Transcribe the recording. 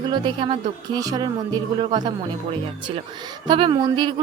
দেখে আমার দক্ষিণেশ্বরের মন্দিরগুলোর কথা মনে পড়ে যাচ্ছিলো। তবে মন্দিরগুলো।